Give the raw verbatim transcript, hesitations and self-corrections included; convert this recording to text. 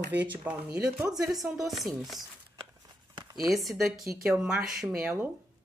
Sorvete baunilha, todos eles são docinhos. Esse daqui que é o marshmallow.